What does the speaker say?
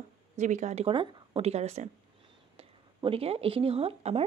জীৱিকা আদি কৰাৰ অধিকাৰ আছে। গতিকে এইখিনি হ'ল আমাৰ।